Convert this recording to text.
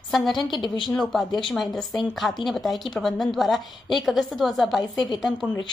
संगठन के डिविजनल उपाध्यक्ष महेंद्र सिंह खाती ने बताया कि प्रबंधन द्वारा 1 अगस्त 2022 से वेतन पुनरीक्षण।